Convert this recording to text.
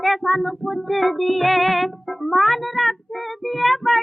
تے سانوں پچھدی اے، مان رکھدی اے۔